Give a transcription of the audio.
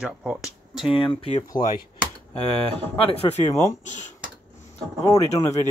Jackpot 10 Pureplay. I've had it for a few months. I've already done a video.